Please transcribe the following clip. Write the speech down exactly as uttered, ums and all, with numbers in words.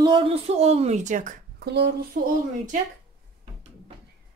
Klorlu su olmayacak. Klorlu su olmayacak.